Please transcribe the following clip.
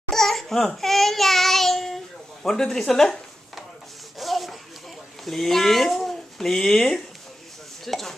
1 2 3 சொல்லு. Please please.